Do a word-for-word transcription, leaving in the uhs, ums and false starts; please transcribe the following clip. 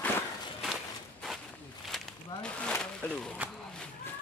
Aduh.